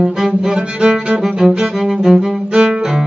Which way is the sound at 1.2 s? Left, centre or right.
Centre.